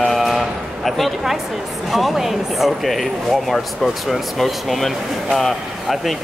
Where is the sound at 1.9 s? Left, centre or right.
Centre.